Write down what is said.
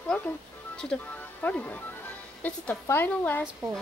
Welcome to the party room. This is the final last bowl.